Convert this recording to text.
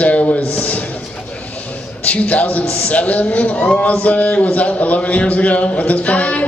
There was 2007, I want to say. Was that 11 years ago at this point?